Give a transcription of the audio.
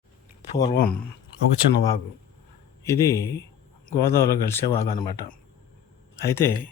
పూర్వం ఒక చిన్న వాగు, ఇది గోదావరిలో కలిసే వాగు అనమాట. అయితే.